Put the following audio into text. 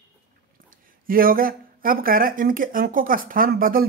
ये हो गया। अब कह रहा है इनके अंकों का स्थान बदल।